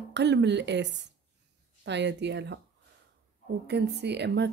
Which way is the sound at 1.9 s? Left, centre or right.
Right.